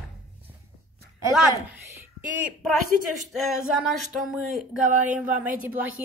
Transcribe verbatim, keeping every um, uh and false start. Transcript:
Это- Ладно. И простите что- за нас, что мы говорим вам эти плохие.